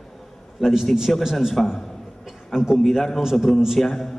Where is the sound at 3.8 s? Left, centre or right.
Centre.